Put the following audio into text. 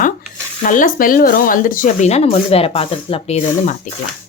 நல்லா ஸ்மெல் வரும். வந்துருச்சு அப்படின்னா நம்ம வந்து வேறு பாத்திரத்தில் அப்படியே இதை வந்து மாற்றிக்கலாம்.